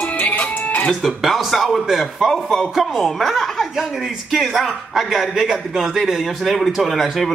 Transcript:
Mr. Bounce out with that fofo. Come on, man. How young are these kids? I got it. They got the guns. They there. You know what I'm saying? They really talking like they really.